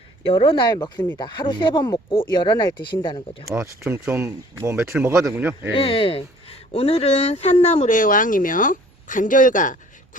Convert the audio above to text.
여러 날 먹습니다. 하루 3번 먹고 여러 날 드신다는 거죠. 아, 좀, 뭐, 며칠 먹어야 되군요. 예. 예. 오늘은 산나물의 왕이며 관절과